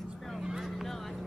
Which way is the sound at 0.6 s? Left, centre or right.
Centre.